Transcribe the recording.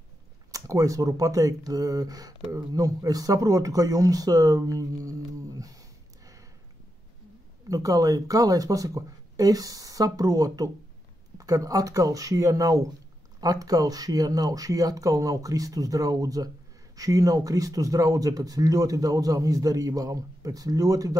Ko es varu pateikt? Nu, es saprotu, ka jums, nu, kā lai es pasaku, es saprotu, kad atkal šī atkal nav Kristus draudze. Šī nav Kristus draudze pēc ļoti daudzām izdarībām, pēc ļoti